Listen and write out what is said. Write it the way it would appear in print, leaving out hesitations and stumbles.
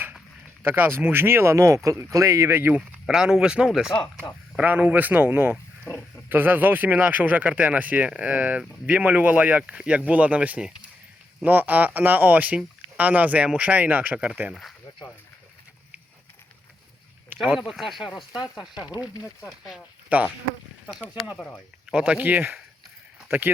Така змужніла, ну, коли її видів? Рано у весну десь? Так. Рано у весну, ну. То зовсім інакша вже картина сі вималювала, як була навесні. Ну, а на осінь, а на зиму ще інакша картина. Звичайно. Звичайно, бо це ще росте, це ще грубне, це ще все набирає. Отакі. Такі.